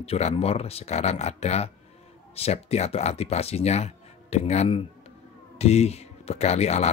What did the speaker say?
Curanmor sekarang ada safety atau antisipasinya dengan dibekali alat.